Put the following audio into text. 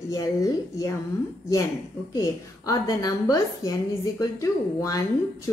L, M, N. Okay, are the numbers n is equal to 1,